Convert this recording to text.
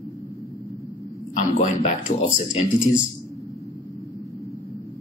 I'm going back to offset entities.